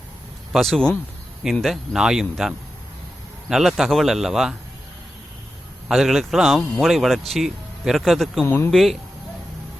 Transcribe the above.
பசுவும் இந்த நாயும் தான். நல்ல தகவல் அல்லவா? அவர்களுக்கெல்லாம் மூளை வளர்ச்சி பிறக்கிறதுக்கு முன்பே.